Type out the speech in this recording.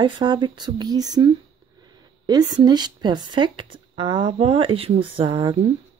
Zweifarbig zu gießen. Ist nicht perfekt, aber ich muss sagen,